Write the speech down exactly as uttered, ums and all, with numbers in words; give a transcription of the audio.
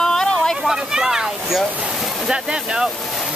I don't like water slides. Yep. Is that them? No.